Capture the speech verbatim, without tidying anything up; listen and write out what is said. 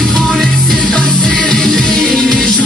Faut laisser passer les nuits, les jours.